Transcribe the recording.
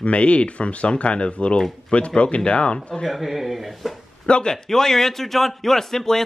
Made from some kind of little, but it's broken down. Okay. Okay, you want your answer, John? You want a simple answer?